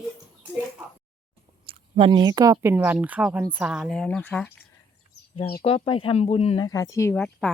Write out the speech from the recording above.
วันนี้ก็เป็นวันเข้าพรรษาแล้วนะคะ เราก็ไปทำบุญนะคะที่วัดป่า